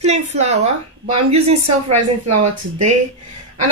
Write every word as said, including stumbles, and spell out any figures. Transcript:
Plain flour, but I'm using self-rising flour today. And